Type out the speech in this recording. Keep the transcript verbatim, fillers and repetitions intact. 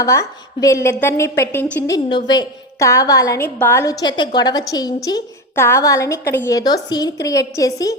వీళ్ళిద్దరినీ పెట్టించింది నువ్వే. కావాలని బాలు చేతే గొడవ చేయించి, కావాలని ఇక్కడ ఏదో సీన్ క్రియేట్ చేసి.